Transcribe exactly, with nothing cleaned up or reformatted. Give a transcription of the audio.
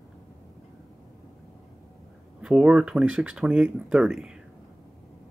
four, twenty-six, twenty-eight, and thirty.